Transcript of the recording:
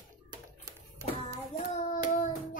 Jalan.